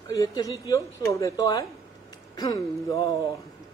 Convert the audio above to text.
Y este sitio, sobre todo, los